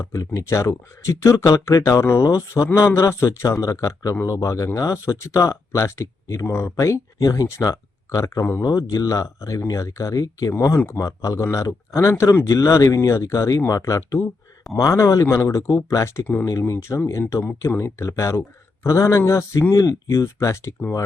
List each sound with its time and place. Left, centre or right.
0.0 s speech: left
7.2 s speech: left
8.6 s speech: left
16.2 s speech: left
16.5 s speech: left